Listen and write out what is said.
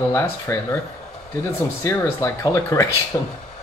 The last trailer, they did some serious like color correction.